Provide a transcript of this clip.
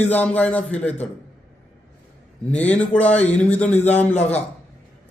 నిజాంగా అయినా ఫీల్ అవుతాడు. నేను కూడా ఎనిమిదో నిజాం లాగా.